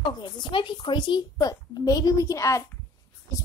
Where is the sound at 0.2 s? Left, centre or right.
Left.